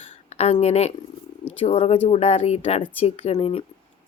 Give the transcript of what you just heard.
അങ്ങനെ ചോറൊക്കെ ചൂടാറിയിട്ട് അടച്ച് വെക്കുകയാണ് ഇനി.